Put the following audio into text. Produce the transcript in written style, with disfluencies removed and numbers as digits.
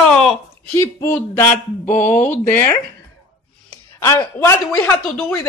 So he put that bow there. And what do we have to do with